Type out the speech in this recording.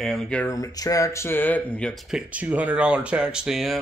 And the government tracks it, and you have to pay a $200 tax stamp.